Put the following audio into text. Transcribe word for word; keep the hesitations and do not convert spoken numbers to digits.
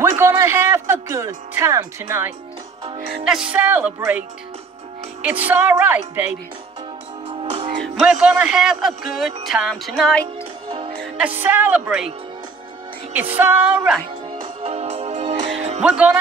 We're gonna have a good time tonight. Let's celebrate. It's all right, baby. We're gonna have a good time tonight. Let's celebrate. It's all right. We're gonna